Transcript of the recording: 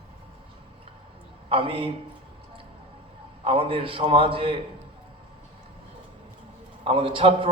আমি আমাদের সমাজে আমাদের ছাত্র।